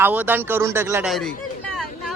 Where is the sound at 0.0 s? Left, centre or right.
Centre.